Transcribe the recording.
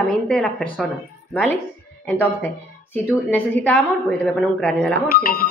Mente de las personas, ¿vale? Entonces, si tú necesitas amor, pues yo te voy a poner un cráneo del amor. Si